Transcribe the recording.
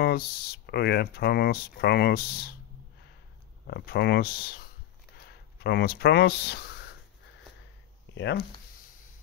Oh yeah, promos, promos, promos, promos, promos. Yeah.